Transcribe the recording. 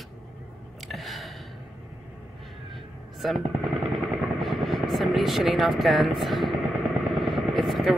Somebody's shooting off guns. It's like a